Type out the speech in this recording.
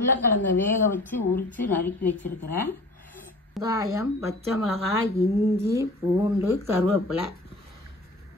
உருளைக்கிழங்கை வேக வச்சு உரித்து நறுக்கி வச்சுருக்கிறேன். வெங்காயம், பச்சை மிளகாய், இஞ்சி, பூண்டு, கருவேப்பிலை.